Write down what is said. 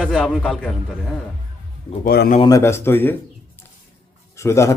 আছে, আপনি কালকে আসুন তাহলে। হ্যাঁ, গোপাল রান্না বান্নায় ব্যস্ত হয়ে সুরেদা।